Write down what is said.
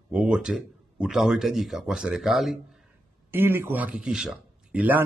Wowote utaohitajika kwa serikali ili kuhakikisha ilani.